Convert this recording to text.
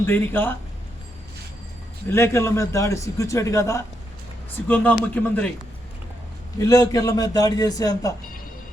దేనికా? విలేకరుల మీద దాడి సిగ్గుచేటు కదా? సిగ్గుందా ముఖ్యమంత్రి? విలేకరుల మీద దాడి చేసేంత.